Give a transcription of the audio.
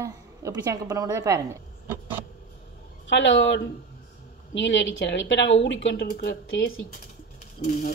எப்படி சமைக்க போகிறோம்ன்றதை பாருங்கள். Hello new lady channel. இப்போ நாங்கள் ஊடிக்கொண்டு இருக்கிற தேசி.